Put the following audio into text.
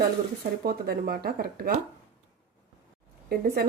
నలుగురికి సరిపోతుంది అనమాట కరెక్ట్గా. ఎండుశనగ.